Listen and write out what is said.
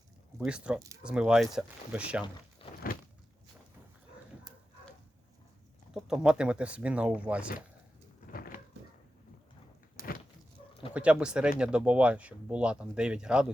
Бистро змивається дощами. Тобто матимете собі на увазі. Ну, хоча б середня добова, щоб була там 9 градусів.